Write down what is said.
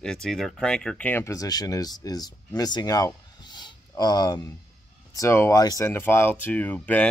It's either crank or cam position is missing out. So I send a file to Ben.